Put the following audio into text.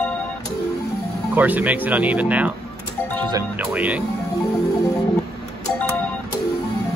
Of course, it makes it uneven now, which is annoying.